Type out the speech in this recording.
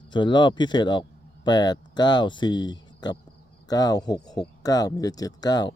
ส่วนรอบพิเศษออก894กับ9669มีแต่79